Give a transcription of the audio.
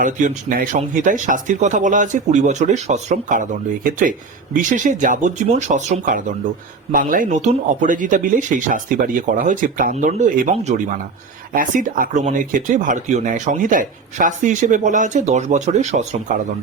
ভারতীয় ন্যায় সংহিতায় শাস্তির কথা বলা আছে 20 বছরের সশ্রম কারাদণ্ড। এক্ষেত্রে বিশেষে যাবজ্জীবন সশ্রম কারাদণ্ড। বাংলায় নতুন অপরাজিতা বিলে সেই শাস্তি বাড়িয়ে করা হয়েছে প্রাণদণ্ড এবং জরিমানা। অ্যাসিড আক্রমণের ক্ষেত্রে ভারতীয় ন্যায় সংহিতায় শাস্তি হিসেবে বলা আছে 10 বছরের সশ্রম কারাদণ্ড।